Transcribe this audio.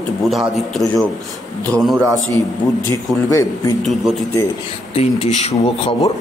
বুধাদিত্য যোগ। ধনুরাশি, বুদ্ধি খুলবে বিদ্যুৎ গতিতে, তিনটি শুভ খবর।